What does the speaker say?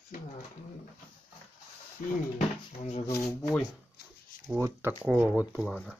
Так, ну, синий, он же голубой, вот такого вот плана.